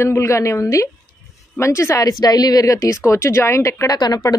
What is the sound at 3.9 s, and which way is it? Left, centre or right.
Speech, left.